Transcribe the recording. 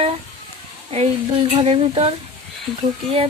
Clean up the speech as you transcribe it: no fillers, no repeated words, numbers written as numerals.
এই দুই ঘরের ভিতর ঢুকিয়ে।